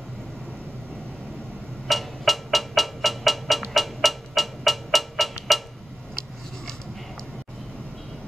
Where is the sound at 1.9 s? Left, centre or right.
Centre.